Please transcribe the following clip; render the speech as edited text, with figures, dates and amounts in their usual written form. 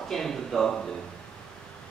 Can the dog do?